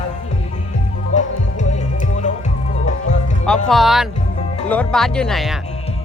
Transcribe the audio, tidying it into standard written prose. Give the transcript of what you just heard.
ป๊อปคอร์นรถบัสอยู่ไหนอะ